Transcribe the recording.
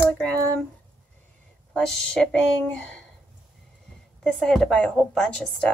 Kilogram plus shipping. This I had to buy a whole bunch of stuff.